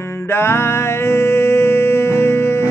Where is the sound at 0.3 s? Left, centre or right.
Left.